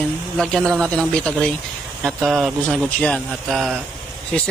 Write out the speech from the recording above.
Lagyan na lang natin ng beta gray at goods na goods yan. At